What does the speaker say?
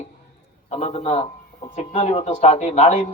ಅನ್ನೋದನ್ನ ಸಿಗ್ನಲ್ ಇವತ್ತು ಸ್ಟಾರ್ಟ್ ನಾಳೆಯಿಂದ.